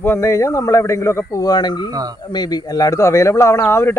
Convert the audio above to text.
വന്നു കഴിഞ്ഞാൽ നമ്മൾ എവിടെയെങ്കിലും ഒക്കെ പോവുകയാണെങ്കിൽ മേ ബി എല്ലായിടത്തും അവൈലബിൾ ആവണം ആ ഒരു.